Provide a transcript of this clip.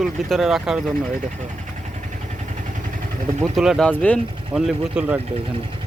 ভিতরে রাখার জন্য। এই দেখো, এটা বোতলের ডাস্টবিন, অনলি বোতল রাখবে এখানে।